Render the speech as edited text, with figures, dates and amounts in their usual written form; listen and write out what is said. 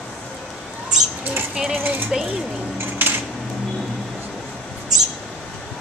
He's feeding his baby.